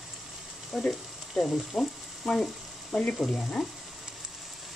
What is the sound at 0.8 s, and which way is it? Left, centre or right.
Frying, centre.